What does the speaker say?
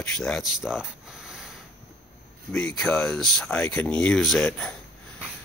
That stuff because I can use it.